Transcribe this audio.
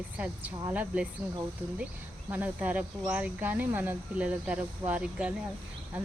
అది చాలా బ్లెస్సింగ్ అవుతుంది. మన తరపు వారికి కానీ మన పిల్లల తరపు వారికి కానీ.